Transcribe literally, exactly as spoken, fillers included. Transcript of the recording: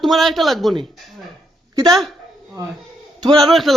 তোমার আরেকটা লাগবো নি? কিতা? তোমার আরো একটা।